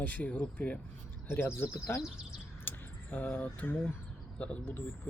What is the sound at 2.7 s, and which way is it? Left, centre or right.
Keys jangling, left.